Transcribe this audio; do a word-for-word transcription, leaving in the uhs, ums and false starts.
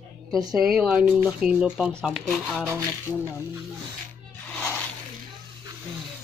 Kasi yung anim na kilo pang sampung araw na po namin.